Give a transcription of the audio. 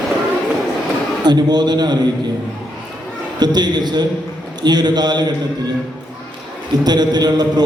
അനുമോദനം അറിയിക്കുകയാണ്. പ്രത്യേകിച്ച് ഈ ഒരു കാലഘട്ടത്തിൽ ഇത്തരത്തിലുള്ള.